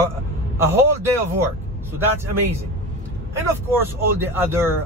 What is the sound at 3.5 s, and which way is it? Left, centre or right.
Speech, centre.